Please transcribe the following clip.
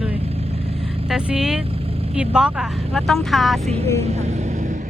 เลย แต่สีอิฐบล็อกอ่ะเราต้องทาสีเองค่ะ